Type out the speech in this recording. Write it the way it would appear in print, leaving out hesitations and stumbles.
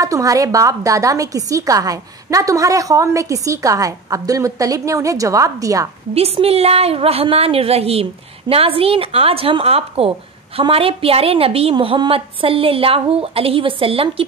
तुम्हारे बाप दादा में किसी का है, ना तुम्हारे कौम में किसी का है। अब्दुल मुत्तलिब ने उन्हें जवाब दिया। बिस्मिल्लाहिर्रहमानिर्रहीम। नाज़रीन, आज हम आपको हमारे प्यारे नबी मोहम्मद सल्लल्लाहु अलैहि वसल्लम की।